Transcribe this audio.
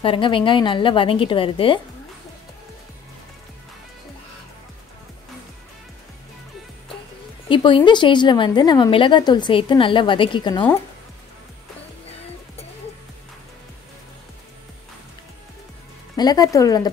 பாருங்கள், வெங்காயம் நல்லா வதங்கிட்டு வருது. இப்போ இந்த ஸ்டேஜில் வந்து நம்ம மிளகாத்தூள் சேர்த்து நல்லா வதக்கிக்கணும். மிளகாத்தூள் அந்த